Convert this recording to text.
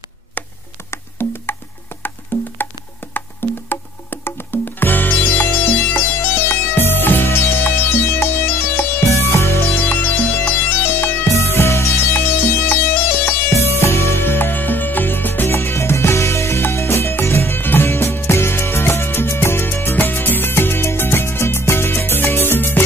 (no speech)